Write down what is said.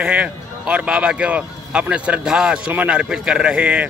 हैं और बाबा को अपने श्रद्धा सुमन अर्पित कर रहे हैं।